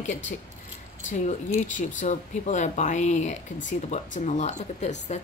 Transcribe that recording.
It to YouTube so people that are buying it can see what's in the lot. Look at this.